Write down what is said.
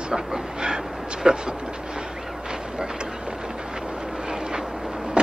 Definitely. Thank you.